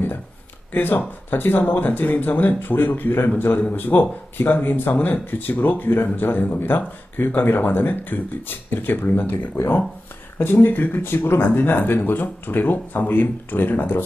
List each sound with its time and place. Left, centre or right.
0.7 s speech: left